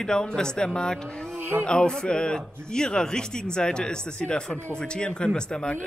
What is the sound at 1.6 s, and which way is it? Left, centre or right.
Speech, centre.